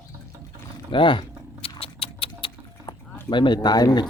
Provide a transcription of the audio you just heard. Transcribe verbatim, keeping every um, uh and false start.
นะ ใบไม่ตายมันก็